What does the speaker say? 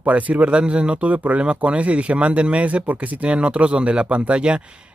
Para decir verdad, entonces no tuve problema con ese y dije mándenme ese porque sí tenían otros donde la pantalla